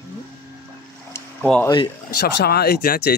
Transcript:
哇！欸，翕翕啊！欸，真正济。